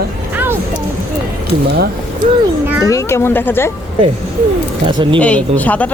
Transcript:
কি মা? দেখি কেমন দেখা যায়। আচ্ছা, নিব। এই সাদাটা।